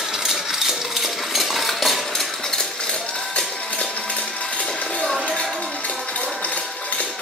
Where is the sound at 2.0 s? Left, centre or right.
Centre; by 4.8 s left.